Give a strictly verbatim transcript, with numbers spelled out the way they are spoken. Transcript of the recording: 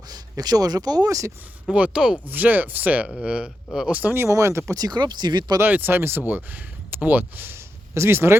Якщо ви вже по осі, от, то вже все. Е, е, Основні моменти по цій коробці відпадають самі собою. От. Звісно,